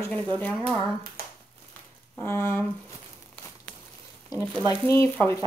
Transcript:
Is going to go down your arm. And if you're like me, you've probably